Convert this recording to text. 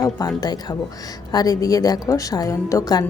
পান্তাই খাবো। আর এদিকে দেখো সায়ন তো কান্না।